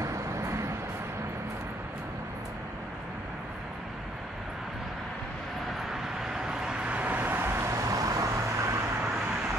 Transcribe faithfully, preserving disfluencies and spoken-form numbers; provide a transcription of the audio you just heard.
(no speech)